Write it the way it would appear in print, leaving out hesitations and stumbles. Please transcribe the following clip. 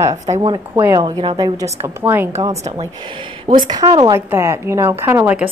They want to quail, you know, they would just complain constantly. It was kind of like that, you know, kind of like a